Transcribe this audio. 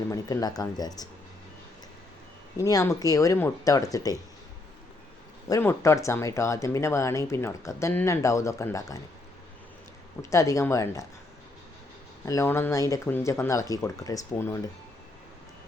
മണിക്ക് ഉണ്ടാക്കാമെന്ന് വിചാരിച്ചു. ഇനി നമുക്ക് ഒരു മുട്ട ഉടച്ചിട്ടേ, ഒരു മുട്ട ഉടച്ചാൽ മതി കേട്ടോ ആദ്യം. പിന്നെ വേണമെങ്കിൽ പിന്നെ ഉടക്കാം. തന്നെ ഉണ്ടാവും ഇതൊക്കെ ഉണ്ടാക്കാൻ. മുട്ട അധികം വേണ്ട. നല്ലോണം ഒന്ന് അതിന്റെ കുഞ്ചൊക്കെ ഒന്ന് ഇളക്കി കൊടുക്കട്ടെ സ്പൂൺ കൊണ്ട്.